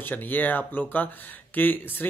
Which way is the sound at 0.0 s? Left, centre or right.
Left.